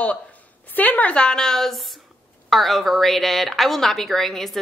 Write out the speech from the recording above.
San Marzanos are overrated. I will not be growing these.